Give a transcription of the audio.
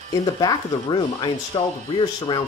In the back of the room, I installed rear surround